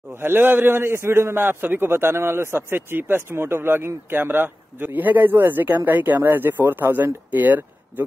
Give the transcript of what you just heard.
तो hello everyone, इस video में मैं आप सभी को बताने वाला हूँ सबसे cheapest moto vlogging camera जो यह है गाइस, वो SJCAM का ही camera SJ4000 Air, जो।